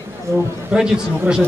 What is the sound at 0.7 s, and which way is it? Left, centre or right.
Speech, centre.